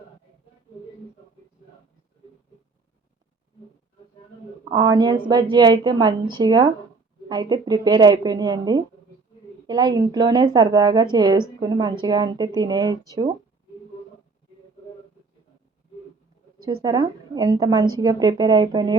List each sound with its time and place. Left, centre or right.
4.7 s a woman's voice: centre
16.8 s a woman's voice: centre